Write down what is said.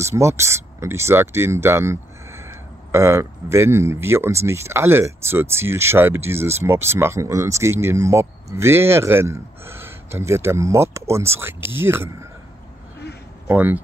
Mobs. Und ich sage denen dann, wenn wir uns nicht alle zur Zielscheibe dieses Mobs machen und uns gegen den Mob wehren, dann wird der Mob uns regieren. Und